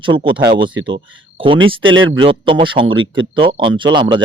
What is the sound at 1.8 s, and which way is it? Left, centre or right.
Speech, right.